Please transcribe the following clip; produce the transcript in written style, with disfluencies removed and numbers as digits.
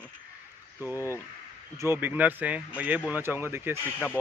तो जो बिगनर्स हैं मैं ये बोलना चाहूँगा, देखिए सीखना।